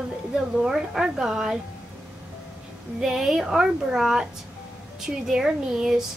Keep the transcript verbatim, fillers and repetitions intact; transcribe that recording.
The Lord our God, they are brought to their knees.